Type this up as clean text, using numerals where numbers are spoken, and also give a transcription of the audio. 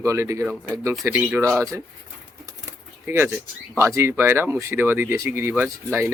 Quality কিরকম, একদম setting জোড়া আছে, ঠিক আছে। বাজির পায়রা, মুর্শিদাবাদি দেশি গিরিবাজ লাইনে।